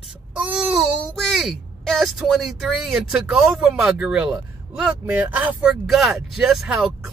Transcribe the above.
Ooh wee! S23 and took over my Gorilla. Look, man, I forgot just how